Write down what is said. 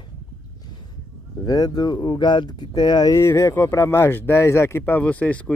Vendo o gado que tem aí, venha comprar mais 10 aqui para vocês.